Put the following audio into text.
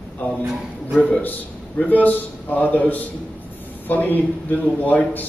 Rivers. Rivers are those funny little white